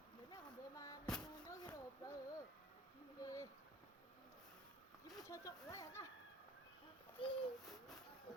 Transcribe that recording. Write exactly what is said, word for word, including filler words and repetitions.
Để nó còn để mà nó nhớ cái đồ lỡ. Chỉ muốn cho chọn quá vậy ta.